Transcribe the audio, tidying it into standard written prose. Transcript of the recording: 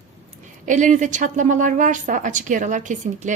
Ellerinizde çatlamalar varsa açık yaralar kesinlikle.